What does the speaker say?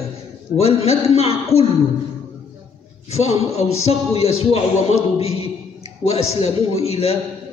والمجمع كله، فأوثقوا يسوع ومضوا به وأسلموه إلى.